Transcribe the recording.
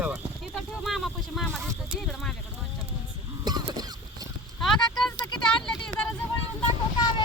तिथं ठेव मामा पशी, मामा देतो. दे इकडं माझ्याकडे दोन चार कणसं. हा का, कणसं किती आणले ते जरा जवळ येऊन दाखव का.